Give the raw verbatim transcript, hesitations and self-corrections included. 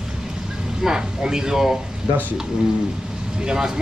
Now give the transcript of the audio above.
まあお水をだし、うん、入れます。